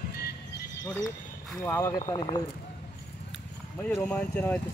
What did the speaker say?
ನೋಡಿ, ನೀವು ಆವಾಗ ತಾನೇ ಹೇಳಿದ್ರು ಮೈ ರೋಮಾಂಚನವಾಯಿತು.